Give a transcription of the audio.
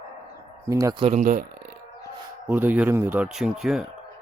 Minnaklarında burada görünmüyorlar çünkü.